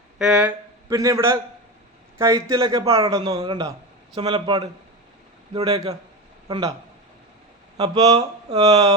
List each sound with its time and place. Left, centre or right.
0.2 s a man's voice: centre; by 5.8 s right
6.5 s a man's voice: centre
7.8 s a man's voice: centre